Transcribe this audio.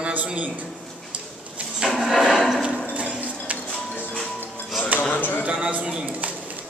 75։ 75։